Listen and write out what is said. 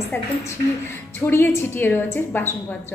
একদম ছড়িয়ে ছিটিয়ে রয়েছে বাসনপত্র।